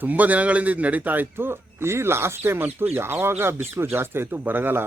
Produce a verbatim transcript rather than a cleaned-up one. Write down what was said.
ತುಂಬ ದಿನಗಳಿಂದ ಇದು ನಡೀತಾ ಇತ್ತು. ಈ ಲಾಸ್ಟ್ ಟೈಮ್ ಅಂತೂ ಯಾವಾಗ ಬಿಸಿಲು ಜಾಸ್ತಿ ಆಯಿತು, ಬರಗಾಲ.